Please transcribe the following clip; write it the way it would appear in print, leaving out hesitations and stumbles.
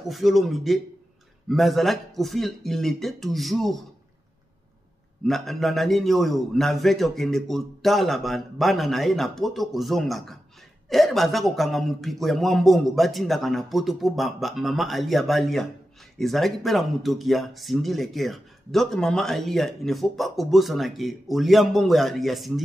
Koffi Olomide, mais azalaki Koffi, il était toujours na nini oyo na vete okende kotala bana na ye na poto, kozongaka ere baza kokanga mopiko ya mwa mbongo batindaka na poto mpo mama Alia balia, ezalaki mpe na motoki ya Cindy Le Cœur. Donc mama Alia, il ne faut pas kobosana ke olia mbongo ya Cindy.